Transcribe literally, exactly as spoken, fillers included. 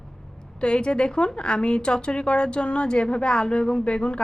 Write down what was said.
তো এই যে দেখুন, আমি চচ্চড়ি করার জন্য যেভাবে আলু এবং বেগুন।